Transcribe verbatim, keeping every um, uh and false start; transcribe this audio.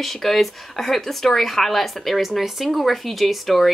She goes, I hope the story highlights that there is no single refugee story.